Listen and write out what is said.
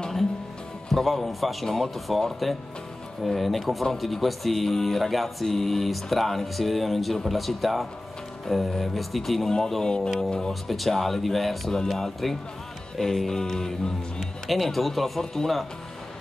Provavo un fascino molto forte nei confronti di questi ragazzi strani che si vedevano in giro per la città, vestiti in un modo speciale, diverso dagli altri. E niente, ho avuto la fortuna.